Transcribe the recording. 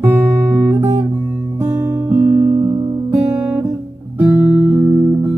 (no speech)